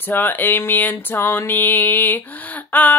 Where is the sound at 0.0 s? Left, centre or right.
Left.